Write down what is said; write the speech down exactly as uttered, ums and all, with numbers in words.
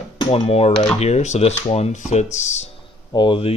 One more right here. So this one fits all of these.